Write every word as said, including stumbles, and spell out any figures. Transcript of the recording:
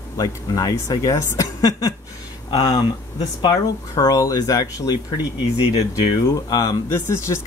like nice, I guess. Um, the spiral curl is actually pretty easy to do. Um, this is just